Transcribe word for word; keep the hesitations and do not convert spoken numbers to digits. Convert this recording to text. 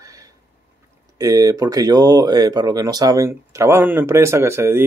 Eh, porque yo, eh, para los que no saben, trabajo en una empresa que se dedica